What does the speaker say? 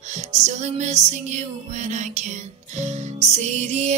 Still I'm missing you when I can see the.